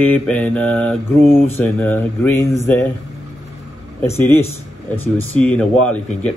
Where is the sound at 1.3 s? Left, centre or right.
Centre.